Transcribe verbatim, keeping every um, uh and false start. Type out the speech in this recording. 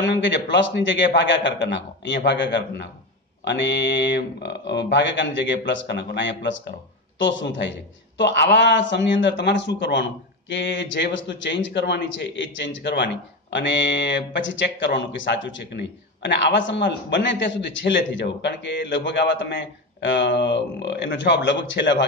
એમ કે છે પ્લસની જગ્યાએ ભાગાકાર કરી નાખો, અહીંયા ભાગાકાર કરી નાખો અને ભાગાકારની જગ્યાએ પ્લસ કરી નાખો, અહીંયા પ્લસ કરો તો શું થાય છે? તો આવા સમની અંદર તમારે શું કરવાનું કે જે વસ્તુ ચેન્જ કરવાની છે એ ચેન્જ કરવાની અને પછી ચેક કરવાનું કે સાચું છે કે નહીં. અને આવા સમમાં બને ત્યાં સુધી છેલ્લેથી જવું, કારણ કે લગભગ આવા તમે એનો જવાબ લગભગ છેલ્લા ભાગ.